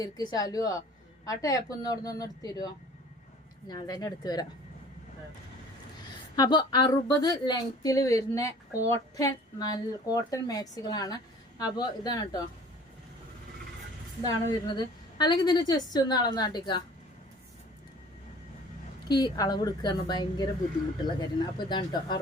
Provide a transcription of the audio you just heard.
ശാലുവോ ആ ടാപ്പ് ഒന്ന് അവിടെ നിന്ന് എടുത്തു തരുമോ? ഞാൻ തന്നെ എടുത്തു വരാം. അപ്പോൾ 60 ലെങ്ത്തിൽ വരുന്ന കോട്ടൺ, നല്ല കോട്ടൺ മാക്സികളാണ്. അപ്പോൾ ഇതാണ് കേട്ടോ, ഇതാണ് വരുന്നത്. അല്ലെങ്കിൽ ഇതിന്റെ ചെസ്റ്റ് ഒന്ന് അളന്നാട്ടിക്ക. ഈ അളവെടുക്കുക പറഞ്ഞാൽ ഭയങ്കര ബുദ്ധിമുട്ടുള്ള കാര്യമാണ്. അപ്പോൾ ഇതാണ് കേട്ടോ.